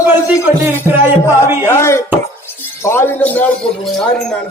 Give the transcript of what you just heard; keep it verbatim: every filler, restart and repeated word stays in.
படுத்திக் கொண்டிருக்கிறாய் பாவி. ஏய், பாவில மேல போட்டுருவோம். யாரு நான்?